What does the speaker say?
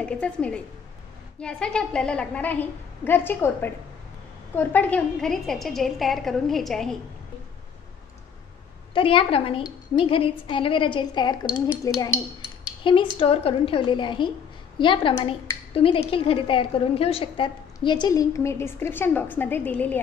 लगेचच मिळेल. यासाठी आपल्याला लागणार आहे घरची कोरफड. कोरफड घेऊन घरीच याचे जेल तयार करून घ्यायचे आहे. तर याप्रमाणे मी घरीच aloe vera gel तयार करून घेतलेले आहे. हे मी स्टोअर करून ठेवलेले आहे. याप्रमाणे तुम्ही देखील घरी तयार करून घेऊ शकतात. याची लिंक मी डिस्क्रिप्शन बॉक्समध्ये दिलेली आहे.